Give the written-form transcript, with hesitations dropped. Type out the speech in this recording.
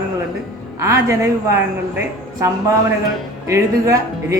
ആ ജനവിഭാഗങ്ങളുടെ സംഭാവനകൾ എഴുതുക.